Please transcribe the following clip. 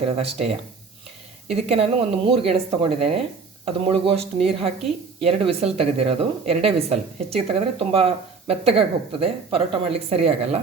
ಅಷ್ಟೇ. ಇದಕ್ಕೆ ನಾನು ಒಂದು 3 ಗೆಣಸು ತೊಗೊಂಡಿದ್ದೇನೆ. ಅದು ಮುಳುಗುವಷ್ಟು ನೀರು ಹಾಕಿ 2 ವಿಸಲ್ ತೆಗೆದಿರೋದು. 2 ವಿಸಲ್, ಹೆಚ್ಚಿಗೆ ತೆಗೆದ್ರೆ ತುಂಬ ಮೆತ್ತಗಾಗಿ ಹೋಗ್ತದೆ, ಪರೋಟ ಮಾಡಲಿಕ್ಕೆ ಸರಿಯಾಗಲ್ಲ.